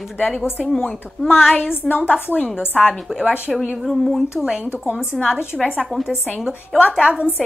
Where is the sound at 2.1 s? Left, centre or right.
Left.